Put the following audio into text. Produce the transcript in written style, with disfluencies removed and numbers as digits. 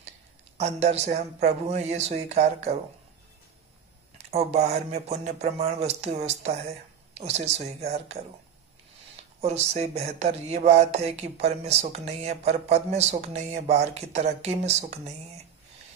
अंदर से हम प्रभु हैं ये स्वीकार करो, और बाहर में पुण्य प्रमाण वस्तु व्यवस्था है उसे स्वीकार करो। और उससे बेहतर ये बात है कि पर में सुख नहीं है, पर पद में सुख नहीं है, बाहर की तरक्की में सुख नहीं है।